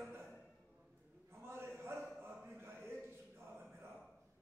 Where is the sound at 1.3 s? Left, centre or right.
Right.